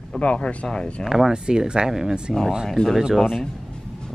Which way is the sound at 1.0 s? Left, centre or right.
Centre.